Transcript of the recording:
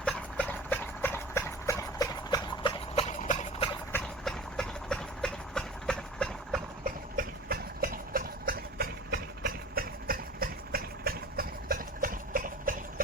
(no speech)